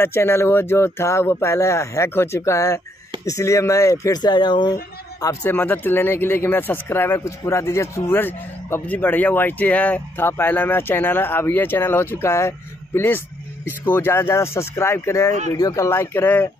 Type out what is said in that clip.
Channel वो जो था वो पहले हैक हो चुका है, इसलिए मैं फिर से आया हूँ आपसे मदद लेने के लिए कि मेरा सब्सक्राइबर कुछ पूरा दीजिए। सूरज पबजी बढ़िया YT है था पहला मेरा चैनल है, अब ये चैनल हो चुका है। प्लीज़ इसको ज़्यादा से ज़्यादा सब्सक्राइब करें, वीडियो का लाइक करें।